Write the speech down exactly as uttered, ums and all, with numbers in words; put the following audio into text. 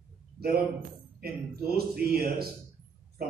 There were in those three years, from.